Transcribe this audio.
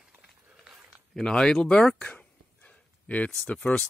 In Heidelberg. It's the first